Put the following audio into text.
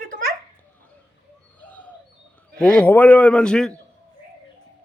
তোমার? বউ হবারে ভাই মানসির।